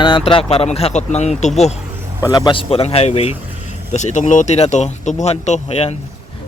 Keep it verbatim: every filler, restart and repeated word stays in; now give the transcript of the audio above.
Ng truck para maghakot ng tubo palabas po ng highway. Tapos itong lote na to, tubuhan to. Ayan.